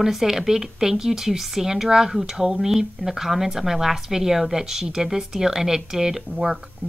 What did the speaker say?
I want to say a big thank you to Sandra, who told me in the comments of my last video that she did this deal and it did work.